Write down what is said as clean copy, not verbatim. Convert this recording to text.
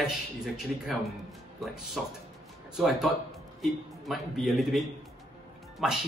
Is actually kind of like soft. So I thought it might be a little bit mushy.